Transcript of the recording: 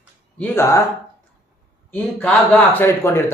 ಈಗ ಈ ಕ ಗ ಅಕ್ಷರ ಇಟ್ಕೊಂಡಿರ್ತಾರೆ.